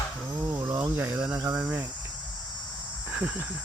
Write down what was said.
โอ้ร้องใหญ่แล้วนะครับแม่แม่